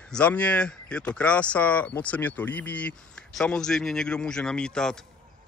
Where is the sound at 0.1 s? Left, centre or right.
Centre.